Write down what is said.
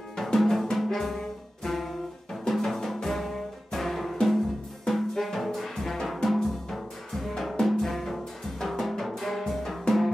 (no speech)